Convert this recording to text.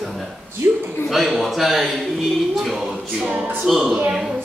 的。所以我在1992年。